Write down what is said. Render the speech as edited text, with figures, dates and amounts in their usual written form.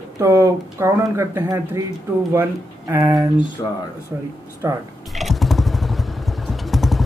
तो count down करते हैं 3 2 1 and start.